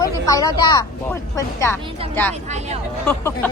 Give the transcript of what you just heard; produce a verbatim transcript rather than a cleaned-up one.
พิ่นสิไปแล้วจ้าเพิ่นเพิ่นจ้าจ้า